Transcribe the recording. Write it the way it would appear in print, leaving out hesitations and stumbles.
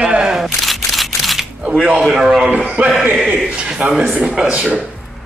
We all did our own way. I'm missing mushroom.